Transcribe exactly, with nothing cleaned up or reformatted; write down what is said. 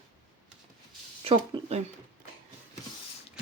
Çok mutluyum.